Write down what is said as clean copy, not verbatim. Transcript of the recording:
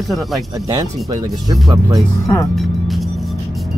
It's like a dancing place, like a strip club place. Huh.